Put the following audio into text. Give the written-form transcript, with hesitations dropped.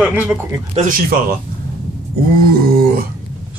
Muss mal gucken. Das ist Skifahrer.